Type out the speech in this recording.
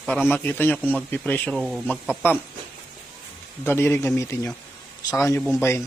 Para makita nyo kung magpi-pressure o magpa-pump. Daliri gamitin nyo. Saka nyo bumbayin.